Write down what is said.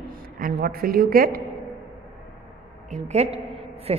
And what will you get? You get